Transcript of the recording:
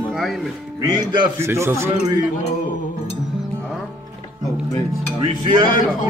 კაი მეთქი. მინდა სიცოცხლე ვიყო. ა? აუ მეც რა. ვისი.